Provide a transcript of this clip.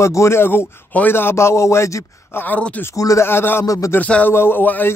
Gooni agow, hooyada aabbaha waa waajib, caruurta iskuullada aadaha ama madrasada.